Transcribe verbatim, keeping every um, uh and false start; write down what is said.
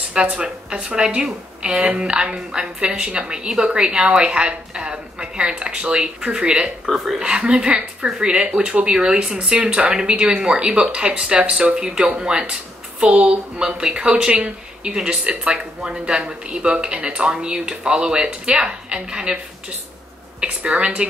That's what that's what I do. And I'm, I'm finishing up my ebook right now. I had um, my parents actually proofread it. Proofread it. I have my parents proofread it, which we'll be releasing soon. So I'm gonna be doing more ebook type stuff. So if you don't want full monthly coaching, you can just, it's like one and done with the ebook, and it's on you to follow it. Yeah, and kind of just experimenting.